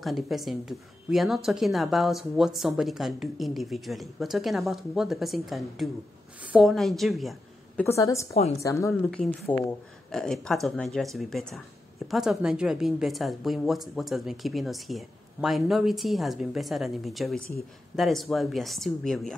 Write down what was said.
Can the person do? We are not talking about what somebody can do individually. We're talking about what the person can do for Nigeria. Because at this point, I'm not looking for a part of Nigeria to be better. A part of Nigeria being better has been what has been keeping us here. Minority has been better than the majority. That is why we are still where we are.